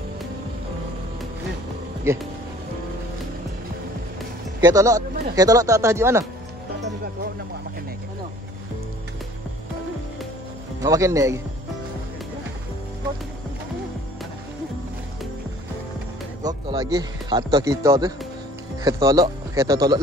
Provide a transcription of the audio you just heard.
Okey. Kito tolok, kito tolok tak atas haji mano? Nak makan ni lagi. Kok lagi harto kito tu. Kito tolok, kito tolok.